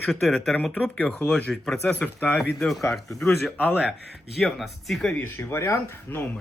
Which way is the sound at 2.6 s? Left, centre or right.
Centre.